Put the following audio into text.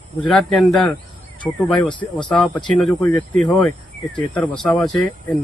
ગુજરાતની અંદર છોટુભાઈ વસાવા પછીનો જો કોઈ વ્યક્તિ હોય એ ચૈતર વસાવા છે. એ.